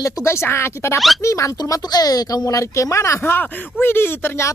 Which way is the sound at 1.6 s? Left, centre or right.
Left.